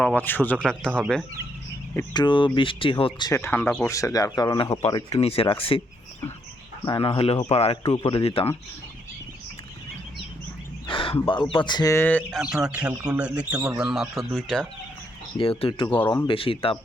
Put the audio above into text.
অবাধ সুযোগ রাখতে হবে। একটু বৃষ্টি হচ্ছে, ঠান্ডা পড়ছে, যার কারণে হোপার একটু নিচে রাখছি, না হলে হোপার আরেকটু উপরে দিতাম। বাল্ব আছে, আপনারা খেয়াল করলে দেখতে পারবেন মাত্র দুইটা, যেহেতু একটু গরম, বেশি তাপ।